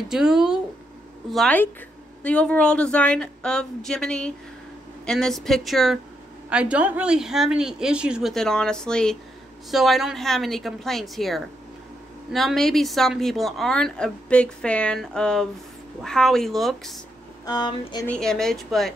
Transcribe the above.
I do like the overall design of Jiminie in this picture. I don't really have any issues with it, honestly, so I don't have any complaints here. Now, maybe some people aren't a big fan of how he looks in the image, but